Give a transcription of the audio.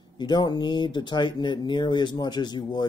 You don't need to tighten it nearly as much as you would.